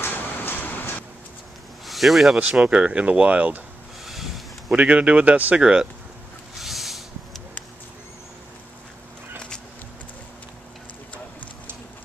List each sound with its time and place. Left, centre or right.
0.0 s vehicle: left
1.9 s speech: centre
2.3 s speech: centre
4.0 s a sound: centre
4.6 s speech: right
6.6 s a sound: centre